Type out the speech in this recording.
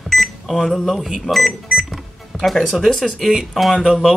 On the low heat mode. Okay, so this is it on the low